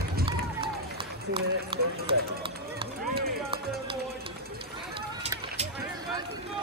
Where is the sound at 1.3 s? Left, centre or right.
Centre.